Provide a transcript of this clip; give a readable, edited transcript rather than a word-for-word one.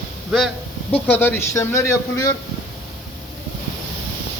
Ve bu kadar işlemler yapılıyor.